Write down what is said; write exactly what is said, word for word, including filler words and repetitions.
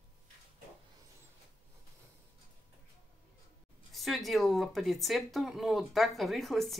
Все делала по рецепту, но вот так рыхлости.